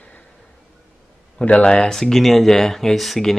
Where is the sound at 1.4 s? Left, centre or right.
Left.